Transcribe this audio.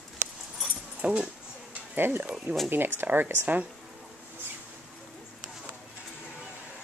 Oh, hello. You want to be next to Argus, huh?